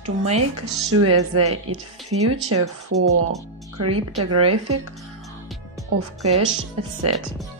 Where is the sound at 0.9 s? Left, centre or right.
Right.